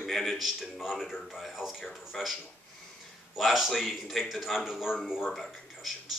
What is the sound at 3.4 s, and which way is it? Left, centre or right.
A man's voice, centre.